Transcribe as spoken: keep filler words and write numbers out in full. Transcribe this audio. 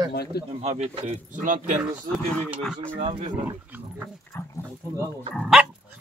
Mha be te. Süna ten sü kiri hi le sü na ve.